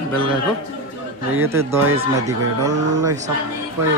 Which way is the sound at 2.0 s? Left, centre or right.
Centre.